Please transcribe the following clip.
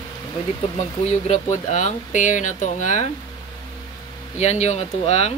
Pwede pod magkuyog ra pod ang pair na to nga yan yung atuang.